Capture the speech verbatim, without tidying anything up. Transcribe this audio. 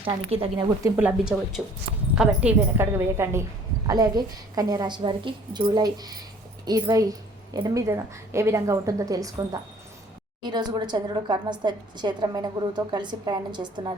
కష్టానికి తగిన గుర్తింపు లభించవచ్చు. కాబట్టి వెనకడుగు వేయకండి. అలాగే కన్యారాశి వారికి జూలై ఇరవై ఎనిమిదిన ఏ విధంగా ఉంటుందో తెలుసుకుందాం. ఈరోజు కూడా చంద్రుడు కర్మ క్షేత్రమైన గురువుతో కలిసి ప్రయాణం చేస్తున్నాడు.